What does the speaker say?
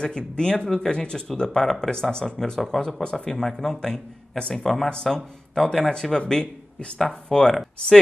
Aqui dentro do que a gente estuda para a prestação de primeiros socorros, eu posso afirmar que não tem essa informação. Então, a alternativa B está fora. C.